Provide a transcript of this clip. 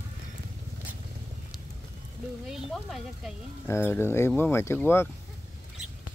Đường im quá mà cho kỹ. Đường im quá mà chất quốc.